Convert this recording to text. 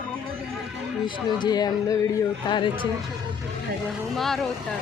વિષ્ણુજી એમનો વિડીયો ઉતારે છે અને હું મારો ઉતારું.